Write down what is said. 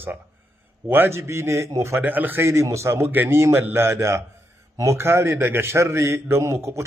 Wajibi ne mu faɗi alkhairi mu samu ganimar lada, mu kare daga sharri don mu kuɓuta.